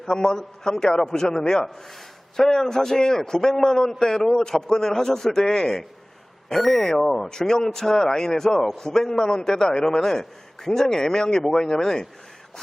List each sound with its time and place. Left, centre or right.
0.0 s a man's voice: centre